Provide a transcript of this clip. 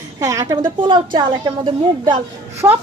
হ্যাঁ, একটার মধ্যে পোলাও চাল, একটার মধ্যে মুগ ডাল, সব।